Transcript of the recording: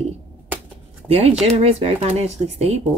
Very generous, very financially stable.